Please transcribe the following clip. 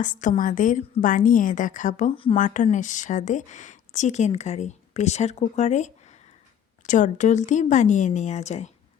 আজ তোমাদের বানিয়ে দেখাবো মাটনের স্বাদে chicken curry. Pressure কুকারে চটজলদি বানিয়ে নেওয়া যায়।